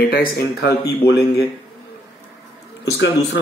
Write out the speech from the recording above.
Lattice enthalpy बोलेंगे। उसका दूसरा